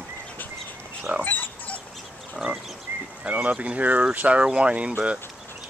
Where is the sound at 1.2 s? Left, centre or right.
Left.